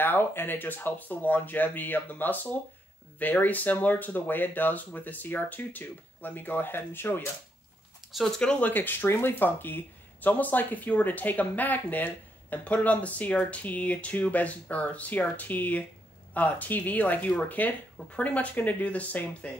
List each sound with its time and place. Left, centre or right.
0.0 s speech: left
8.4 s speech: centre
8.6 s speech: left